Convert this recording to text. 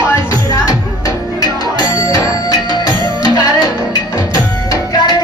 আসবে না, আসবে না। কারণ।